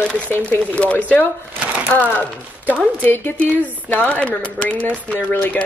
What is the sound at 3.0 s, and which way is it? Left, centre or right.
Speech, left.